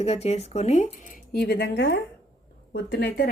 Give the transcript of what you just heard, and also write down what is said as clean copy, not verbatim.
చేసుకొని ఈ విధంగా ఒత్తునైతే.